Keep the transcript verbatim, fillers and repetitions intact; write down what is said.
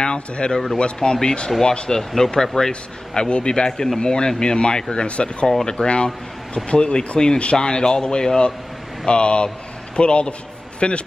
Now to head over to West Palm Beach to watch the no prep race. I will be back in the morning. Me and Mike are gonna set the car on the ground, completely clean and shine it all the way up. Uh, put all the finished.